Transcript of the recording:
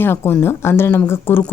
ಹಾಕೊಂಡು ಅಂದ್ರೆ ನಮ್ಗೆ.